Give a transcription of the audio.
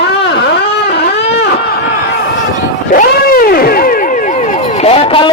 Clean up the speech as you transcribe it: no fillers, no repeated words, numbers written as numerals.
కేకలు.